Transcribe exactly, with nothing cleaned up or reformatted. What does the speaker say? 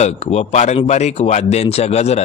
व पारंपरिक वाद्यांच्या गजरात.